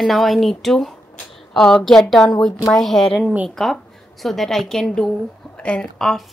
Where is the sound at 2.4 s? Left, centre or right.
Centre.